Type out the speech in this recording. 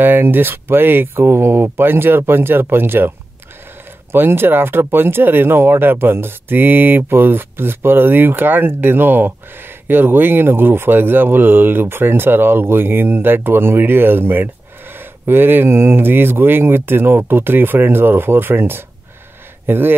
And this bike, puncture, puncture, puncture. Puncture after puncture, you know what happens? You can't, you know, you are going in a group. For example, the friends are all going in that one video has made, wherein he is going with, you know, 2-3 friends or 4 friends.